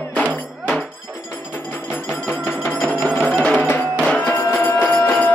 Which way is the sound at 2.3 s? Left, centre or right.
Left.